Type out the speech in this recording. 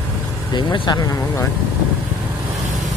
Điện máy xanh nha mọi người.